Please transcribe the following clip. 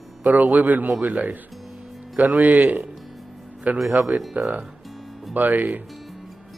Pero we will mobilize. Can we have it by